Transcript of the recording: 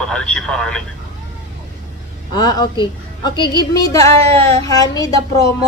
Al Shifa honey. Ah, okay. Okay, give me the honey, the promo.